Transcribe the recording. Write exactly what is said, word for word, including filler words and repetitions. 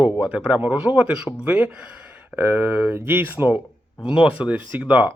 Прямо розжовувати, щоб ви е, дійсно вносили завжди.